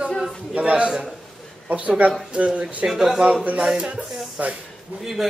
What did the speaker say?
No właśnie. Obsługa księgowa wynajem. Tak. Mówimy.